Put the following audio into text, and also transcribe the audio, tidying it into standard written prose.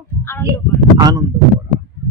আনন্দ করা। আনন্দ করা।